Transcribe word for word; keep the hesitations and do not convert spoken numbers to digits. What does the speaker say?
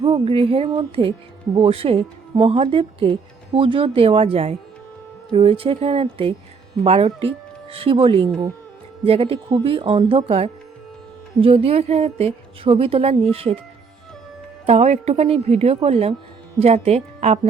গৃহের মধ্যে বসে মহাদেবকে পুজো দেওয়া যায়। রয়েছে এখানেতে বারোটি শিবলিঙ্গ। জায়গাটি খুবই অন্ধকার, যদিও এখানেতে ছবি তোলা নিষেধ, তাও একটুখানি ভিডিও করলাম যাতে আপনার।